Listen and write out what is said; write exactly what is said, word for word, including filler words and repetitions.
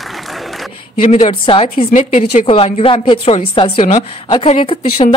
yirmi dört saat hizmet verecek olan Güven Petrol İstasyonu akaryakıt dışında